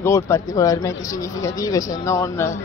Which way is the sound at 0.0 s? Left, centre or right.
Centre.